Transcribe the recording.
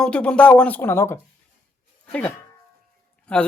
होतोय पण दावानच कोणाला हो का, ठीक आहे.